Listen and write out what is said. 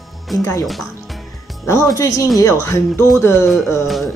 应该有吧。然后最近也有很多的。